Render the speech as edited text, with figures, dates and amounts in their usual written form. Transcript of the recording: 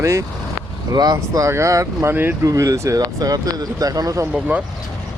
মানে রাস্তাঘাট মানে ডুবে রয়েছে, রাস্তাঘাট তো এদেশে দেখানো সম্ভব নয়।